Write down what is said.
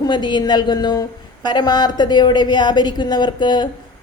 ബഹുമതിയും നൽകുന്നു. പരമാർത്ഥതയോടെ വ്യാപരിക്കുന്നവർക്ക്.